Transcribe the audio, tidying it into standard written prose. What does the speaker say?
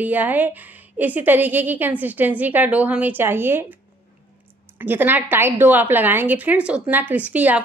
लिया है। इसी तरीके की कंसिस्टेंसी का डो हमें चाहिए। जितना टाइट डो आप लगाएंगे फ्रेंड्स, उतना क्रिस्पी आप।